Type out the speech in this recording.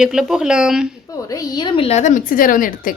வீடியோக்குள்ளே போகலாம். இப்போ ஒரு ஈரம் இல்லாத மிக்ஸி ஜாரை வந்து எடுத்து.